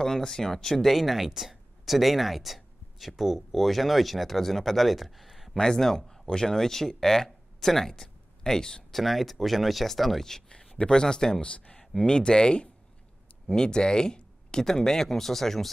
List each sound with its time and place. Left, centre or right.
0.0 s speech: centre
1.2 s speech: centre
5.6 s speech: centre
8.9 s speech: centre
10.9 s speech: left
14.6 s speech: centre